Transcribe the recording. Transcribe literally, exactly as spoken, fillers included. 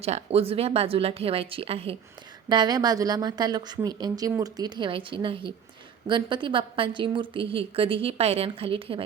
उजव्या बाजूला ठेवायची आहे. डाव्या बाजूला माता लक्ष्मी यांची मूर्ती ठेवायची नाही. गणपती बाप्पांची मूर्ती ही कधीही पायऱ्यांखाली ठेवायची.